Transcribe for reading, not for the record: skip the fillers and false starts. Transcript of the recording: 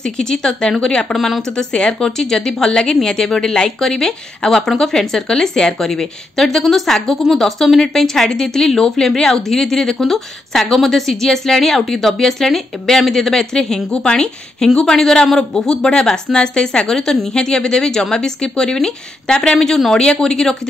ଶିଖିଛି, ତ ତେଣୁକରି ଆପଣମାନଙ୍କ ସହିତ ସେୟାର କରୁଛି। ଯଦି ଭଲ ଲାଗେ, ନିହାତି ଭାବେ ଗୋଟେ ଲାଇକ୍ କରିବେ ଆଉ ଆପଣଙ୍କ ଫ୍ରେଣ୍ଡ ସର୍କଲରେ ସେୟାର କରିବେ। ତ ଏଠି ଦେଖନ୍ତୁ, ଶାଗକୁ ମୁଁ 10 ମିନିଟ୍ ପାଇଁ ଛାଡ଼ି ଦେଇଥିଲି ଲୋ ଫ୍ଲେମ୍ରେ, ଆଉ ଧୀରେ ଧୀରେ ଦେଖନ୍ତୁ ଶାଗ ମଧ୍ୟ ସିଝି ଆସିଲାଣି ଆଉ ଟିକେ ଦବି ଆସିଲାଣି। ଏବେ ଆମେ ଦେଇଦେବା ଏଥିରେ ହେଙ୍ଗୁ ପାଣି। ହେଙ୍ଗୁ ପାଣି ଦ୍ୱାରା ଆମର ବହୁତ ବଢ଼ିଆ ବାସ୍ନା ଆସିଥାଏ ଶାଗରେ, ତ ନିହାତି ଭାବେ ଦେବେ, ଜମା ବି ସ୍କିପ୍ କରିବେନି। ତାପରେ ଆମେ ଯେଉଁ ନଡ଼ିଆ କୋରିକି ରଖିଥିଲେ।